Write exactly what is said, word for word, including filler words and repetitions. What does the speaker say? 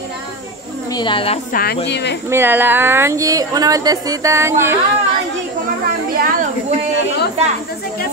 Mira la Sanji, ve. Mira la Angie, una vueltecita, Angie. Wow, Angie, cómo ha cambiado, vuelta.